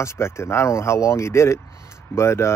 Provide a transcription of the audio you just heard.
Prospecting. I don't know how long he did it, but